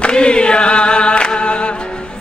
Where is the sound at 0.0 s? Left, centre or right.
Left.